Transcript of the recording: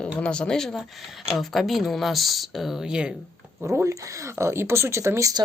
Вона занижена. В кабіну у нас є руль, і по суті то місце.